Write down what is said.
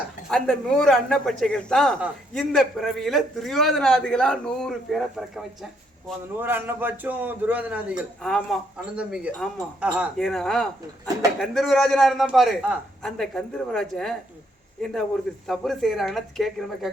அந்த 100 அன்னப்பட்சைகள் தான் இந்த பிறவியில துரியோதனாதிகளா 100 பேரை பிறக்க வச்சேன். அந்த 100 அன்னபட்சம் துரியோதனாதிகள். ஆமா. அண்ணன் தம்பிங்க. ஆமா. ஏன்னா அந்த கந்தர்வராஜனா இருந்தான் பாரு, அந்த கந்தர்வராஜன் என்ன ஒருத்தர் தவறு செய்யறாங்கன்னா கேட்கிற மாதிரி.